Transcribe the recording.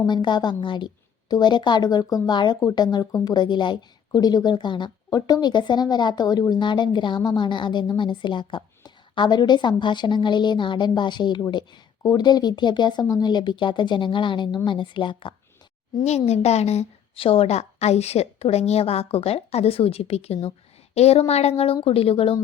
കൂമൻകാവ് അങ്ങാടി. തുവരക്കാടുകൾക്കും വാഴക്കൂട്ടങ്ങൾക്കും പുറകിലായി കുടിലുകൾ കാണാം. ഒട്ടും വികസനം വരാത്ത ഒരു ഉൾനാടൻ ഗ്രാമമാണ് അതെന്ന് മനസ്സിലാക്കാം. അവരുടെ സംഭാഷണങ്ങളിലെ നാടൻ ഭാഷയിലൂടെ കൂടുതൽ വിദ്യാഭ്യാസമൊന്നും ലഭിക്കാത്ത ജനങ്ങളാണെന്നും മനസ്സിലാക്കാം. ഇഞ്ഞെങ്ങണ്ടാണ്, ഷോട, ഐഷ് തുടങ്ങിയ വാക്കുകൾ അത് സൂചിപ്പിക്കുന്നു. ഏറുമാടങ്ങളും കുടിലുകളും.